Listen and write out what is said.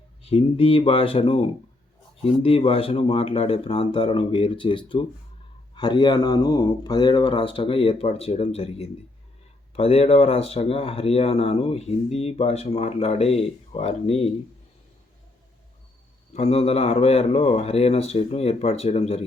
హిందీ భాషను మాట్లాడే ప్రాంతాలను వేరు చేస్తూ హర్యానాను 17వ రాష్ట్రంగా ఏర్పాటు చేయడం జరిగింది. 17వ రాష్ట్రంగా హర్యానాను హిందీ భాష మాట్లాడే వారిని 1966లో హర్యానా స్టేట్ను ఏర్పాటు చేయడం జరిగింది.